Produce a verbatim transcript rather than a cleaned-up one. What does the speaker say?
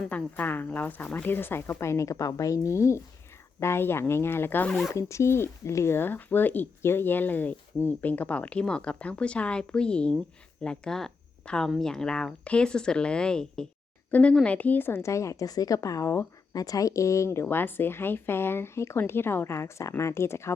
ต่างๆ เราสามารถที่จะใส่เข้าไปในกระเป๋าใบนี้ ได้อย่างง่ายๆ แล้วก็มีพื้นที่เหลือเฟืออีกเยอะแยะเลย นี่เป็นกระเป๋าที่เหมาะกับทั้งผู้ชายผู้หญิง และก็ทอมอย่างเราเท่สุดๆเลย เพื่อนๆคนไหนที่สนใจอยากจะซื้อกระเป๋ามาใช้เองหรือว่าซื้อให้แฟนให้คนที่เรารักสามารถที่จะเข้า